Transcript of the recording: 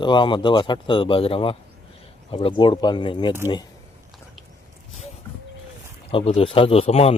તો આમાં દવા છાંટતા હતા બાજરામાં આપણે ગોળ પાનની નેદની. આ બધું સાજો સમાન.